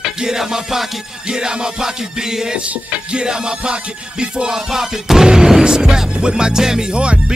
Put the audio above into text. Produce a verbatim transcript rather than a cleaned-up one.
Get out my pocket, get out my pocket, bitch. Get out my pocket before I pop it. Scrap with my jammy heart.